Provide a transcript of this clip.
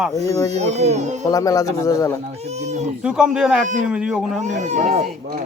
ওই যে খোলা মেলা যে বোঝা যায় না। তুই কম দিও না, এক নিয়মে দিও, কোনো নিয়মে দিও।